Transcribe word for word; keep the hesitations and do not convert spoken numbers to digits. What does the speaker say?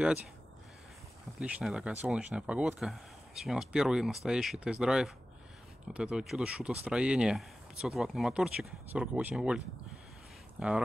Пять. Отличная такая солнечная погодка. Сегодня у нас первый настоящий тест-драйв вот этого чудо-шутостроения. пятьсот ваттный моторчик, сорок восемь вольт.